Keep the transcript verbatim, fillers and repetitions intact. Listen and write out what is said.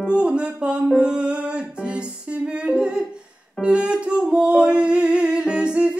Pour ne pas me dissimuler les tourments et les